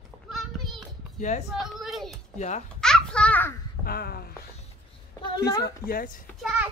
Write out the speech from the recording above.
Mommy. Yes. Mommy. Yeah. Appa. Ah. Mama. Yes.